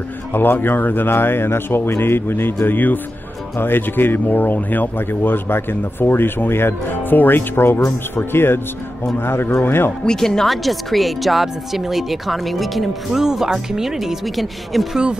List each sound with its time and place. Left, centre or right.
0.3 s speech: left
10.0 s speech: centre